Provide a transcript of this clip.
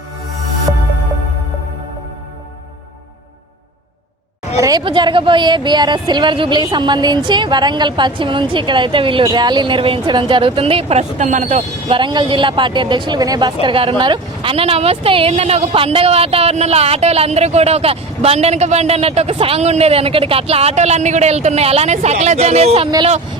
రేపు జరగబోయే BRS silver జూబ్లీకి సంబంధించి వరంగల్ పశ్చిమ నుంచి ఇక్కడైతే వీళ్ళు ర్యాలీ నిర్వహించడం జరుగుతుంది. ప్రస్తుతం మనతో వరంగల్ జిల్లా పార్టీ అధ్యక్షులు వినయ్ భాస్కర్ గారు ఉన్నారు. అన్న నమస్తే. ఏందన్న ఒక పండగ వాతావరణంలో ఆటోలు అందరూ కూడా ఒక బండి వెనక బండి అన్నట్టు ఒక సాంగ్ ఉండేది వెనకటికి, అట్లా ఆటోలు అన్ని కూడా వెళ్తున్నాయి. అలానే సకల జన సమ్మెలో